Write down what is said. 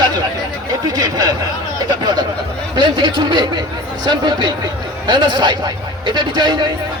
A to Z, হ্যাঁ, এটা border plane থেকে চলবে, sample plane another side, এটা ডিজাইন।